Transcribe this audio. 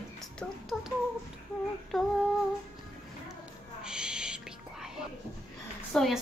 Shh, be quiet. So yes.